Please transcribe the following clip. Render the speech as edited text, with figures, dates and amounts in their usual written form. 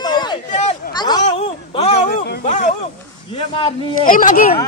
भाऊ भाऊ भाऊ. ये मारली. ए मागे.